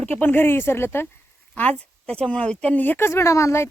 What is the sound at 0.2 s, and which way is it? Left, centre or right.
Speech, left.